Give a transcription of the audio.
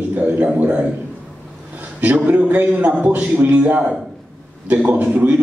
De la moral. Yo creo que hay una posibilidad de construir.